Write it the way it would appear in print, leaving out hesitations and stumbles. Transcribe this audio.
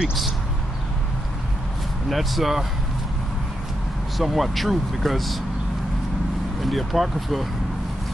Greeks. And that's somewhat true, because in the Apocrypha,